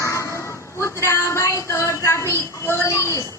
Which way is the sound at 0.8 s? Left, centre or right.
Left.